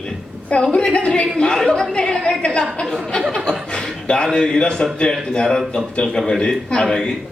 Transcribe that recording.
ಅವ್ರೇನಾದ್ರು ಇಬ್ರು ಒಂದೇ ಹೇಳ್ಬೇಕಲ್ಲ. ನಾನು ಇರೋ ಸತ್ಯ ಹೇಳ್ತೀನಿ, ಯಾರು ತಪ್ಪು ತಿಳ್ಕೊಬೇಡಿ. ಹಾಗಾಗಿ.